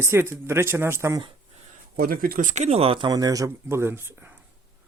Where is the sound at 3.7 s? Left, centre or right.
Right.